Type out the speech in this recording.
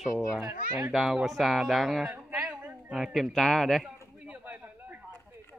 Số lãnh đạo của xã đang kiểm tra ở đây.